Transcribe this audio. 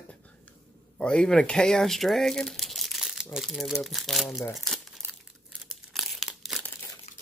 Or even a Chaos Dragon? Open it up and find out.